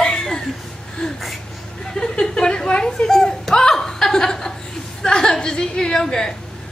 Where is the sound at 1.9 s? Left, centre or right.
Centre.